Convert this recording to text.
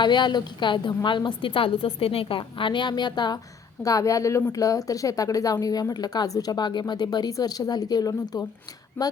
गावी आलो की काय धमाल मस्ती चालूच असते नाही का. आणि आम्ही आता गावी आलेलो म्हटलं तर शेताकडे जाऊन येऊया म्हटलं. काजूच्या बागेमध्ये बरीच वर्ष झाली गेलो नव्हतो. मग.